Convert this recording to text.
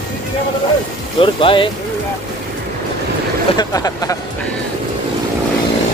Lurus baik.